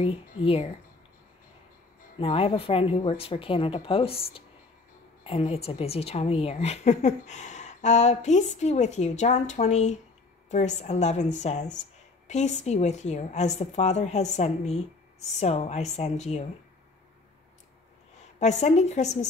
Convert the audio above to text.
Year. Now, I have a friend who works for Canada Post, and it's a busy time of year. Peace be with you. John 20, verse 11 says, "Peace be with you. As the Father has sent me, so I send you." By sending Christmas